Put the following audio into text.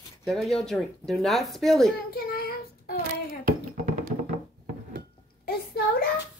There go your drink. Do not spill it. Mom, can I have? Oh, I have. Is soda?